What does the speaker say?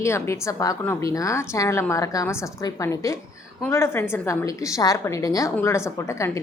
அப்டேட்ஸாக பார்க்கணும் அப்படின்னா சேனலை மறக்காமல் சப்ஸ்கிரைப் பண்ணிவிட்டு உங்களோட ஃப்ரெண்ட்ஸ் அண்ட் ஃபேமிலிக்கு ஷேர் பண்ணிவிடுங்க. உங்களோட சப்போர்ட்டை கண்டினியூ.